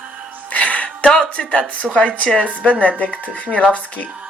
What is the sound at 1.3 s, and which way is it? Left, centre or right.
Speech, left.